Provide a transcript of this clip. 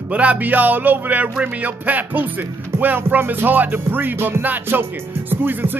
But I be all over that Remy, I'm Papoose. Where I'm from, it's hard to breathe, I'm not choking. Squeezing to